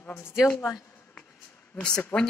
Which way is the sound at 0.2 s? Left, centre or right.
Left.